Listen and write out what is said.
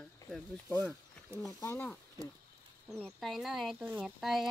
Tus niam tais no, tus niam tais no, tus niam tais.